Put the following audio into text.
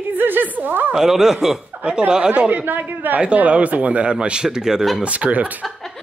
He's such a slob. I don't know. I did not give that. I thought I was the one that had my shit together in the script.